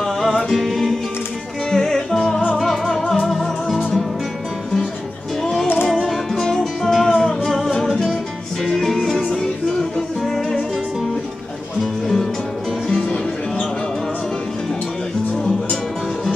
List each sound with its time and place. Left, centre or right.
0.5 s music: centre
5.4 s music: centre
8.6 s music: centre
11.8 s music: centre